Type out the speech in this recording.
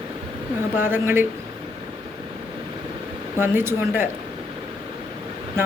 പാദങ്ങളിൽ വന്ദിച്ചുകൊണ്ട്.